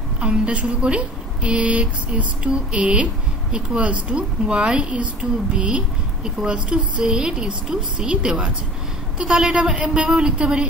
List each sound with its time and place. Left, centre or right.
0.2 s a woman's voice: centre